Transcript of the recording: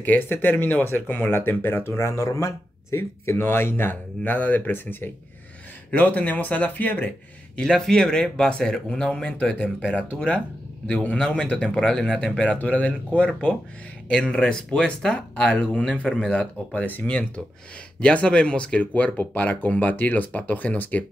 Que este término va a ser como la temperatura normal, ¿sí? Que no hay nada, nada de presencia ahí. Luego tenemos a la fiebre. Y la fiebre va a ser un aumento de temperatura, de un aumento temporal en la temperatura del cuerpo en respuesta a alguna enfermedad o padecimiento. Ya sabemos que el cuerpo, para combatir los patógenos que